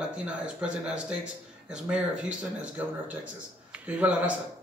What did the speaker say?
Latina as President of the United States, as Mayor of Houston, as Governor of Texas. Que viva la raza.